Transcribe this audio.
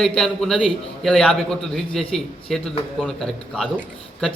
అయితే అనుకున్నది ఇలా 50 కోట్లు రిలీజ్ చేసి చేతులు దులుపుకోవడం కరెక్ట్ కాదు.